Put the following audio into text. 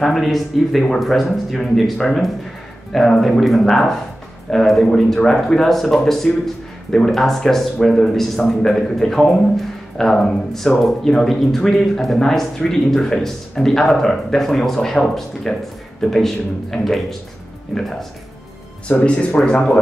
Families, if they were present during the experiment, they would even laugh, they would interact with us about the suit, they would ask us whether this is something that they could take home. So, you know, the intuitive and the nice 3D interface and the avatar definitely also helps to get the patient engaged in the task. So this is, for example,